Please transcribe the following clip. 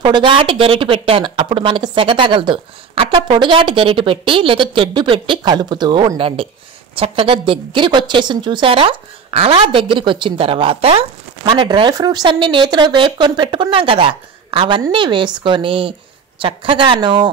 పొడుగాటి గరిటె పెట్టాను, అప్పుడు మనకి సెగ తగలదు. అట్లా పొడుగాటి గరిటె పెట్టి లేదా తెడ్డు పెట్టి కలుపుతూ ఉండండి. చక్కగా దగ్గరికి వచ్చేసింది చూసారా. అలా దగ్గరికి వచ్చిన తర్వాత మన డ్రై ఫ్రూట్స్ అన్నీ నేతిలో వేపుకొని పెట్టుకున్నాం కదా, అవన్నీ వేసుకొని చక్కగాను.